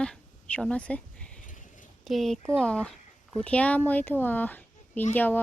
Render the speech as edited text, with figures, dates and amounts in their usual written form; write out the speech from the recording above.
Saum no xwb. Ces kuj kuv thiab muaj ib tug viv ncaus.